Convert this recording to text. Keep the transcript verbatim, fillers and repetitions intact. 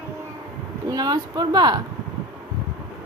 তুমি নামাজ পড়বা?